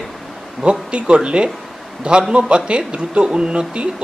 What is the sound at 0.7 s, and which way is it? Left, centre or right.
Speech, right.